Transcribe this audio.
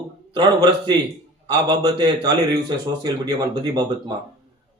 3 વર્ષથી આ બાબતે ચાલી રહ્યું છે સોશિયલ મીડિયામાં બધી બાબતમાં.